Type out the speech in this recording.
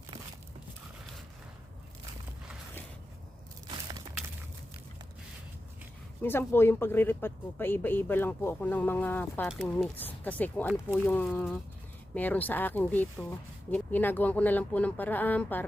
Minsan po yung pagre-repot ko, paiba-iba lang po ako ng mga potting mix. Kasi kung ano po yung meron sa akin dito, ginagawan ko na lang po ng paraan para